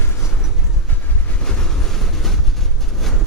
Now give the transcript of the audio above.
(no speech)